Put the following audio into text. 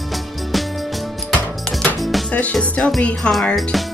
So it should still be hard.